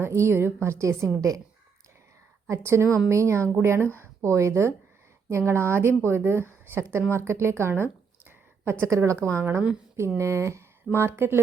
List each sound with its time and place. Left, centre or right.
0.0 s a woman's voice: right
2.5 s a woman's voice: right